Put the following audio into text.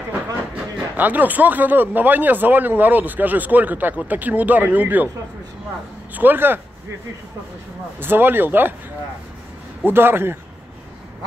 Андрюх, сколько ты на войне завалил народу, скажи, сколько так вот такими ударами убил? 2618. Сколько? 2618. Завалил, да? Да. Ударами.